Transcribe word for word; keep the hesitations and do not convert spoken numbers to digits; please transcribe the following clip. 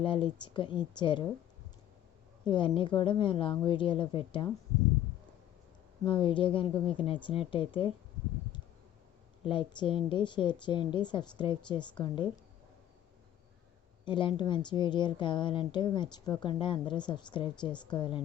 ఇచ్చి ఇచ్చారు. ఇవన్నీ కూడా మేము లాంగ్ వీడియోలో పెట్టాం. మా వీడియో కనుక మీకు నచ్చినట్టయితే లైక్ చేయండి, షేర్ చేయండి, సబ్స్క్రైబ్ చేసుకోండి. ఇలాంటి మంచి వీడియోలు కావాలంటే మర్చిపోకుండా అందరూ సబ్స్క్రైబ్ చేసుకోవాలండి.